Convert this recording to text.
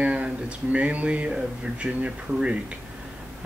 And it's mainly a Virginia Perique.